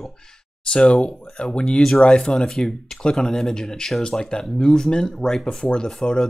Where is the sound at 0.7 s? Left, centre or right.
Left.